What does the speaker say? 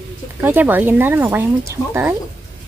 Có trái bự trên đó mà quay không tới.